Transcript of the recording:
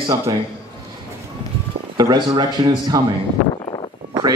Something. The resurrection is coming. Pray.